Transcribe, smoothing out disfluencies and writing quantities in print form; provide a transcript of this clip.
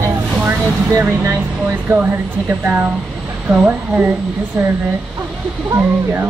And Carnage, very nice boys. Go ahead and take a bow. Go ahead, you deserve it. There you go.